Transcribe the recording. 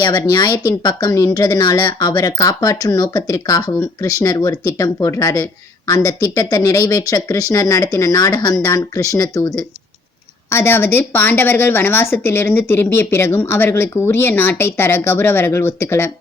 அவர் நியாயத்தின் பக்கம் நின்றதுனால அவரை காப்பாற்றும் நோக்கத்திற்காகவும் கிருஷ்ணர் ஒரு திட்டம் போடுறாரு. அந்த திட்டத்தை நிறைவேற்ற கிருஷ்ணர் நடத்தின நாடகம்தான் கிருஷ்ண தூது. அதாவது பாண்டவர்கள் வனவாசத்திலிருந்து திரும்பிய பிறகும் அவர்களுக்கு உரிய நாட்டை தர கௌரவர்கள் ஒத்துக்கல.